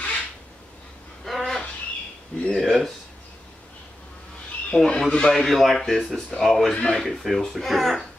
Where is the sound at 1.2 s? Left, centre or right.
Centre.